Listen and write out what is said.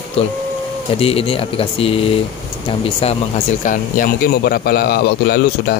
Tool. Jadi ini aplikasi yang bisa menghasilkan, yang mungkin beberapa waktu lalu sudah